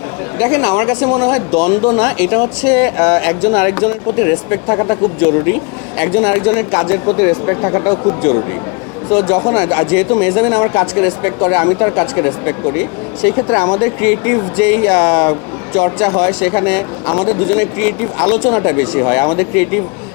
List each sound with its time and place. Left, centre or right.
0.3 s speech: left
9.0 s speech: left